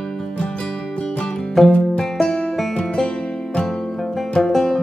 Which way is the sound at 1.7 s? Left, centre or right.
Centre.